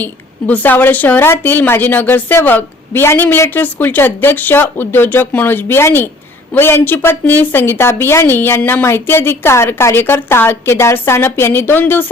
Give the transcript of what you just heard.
भुसावळ शहरातील माजी नगरसेवक, बियाणी मिलिटरी स्कूलचे अध्यक्ष, उद्योजक मनोज बियाणी व यांची पत्नी संगीता बियाणी यांना माहिती अधिकार कार्यकर्ता केदार सानप यांनी 2 दिवस.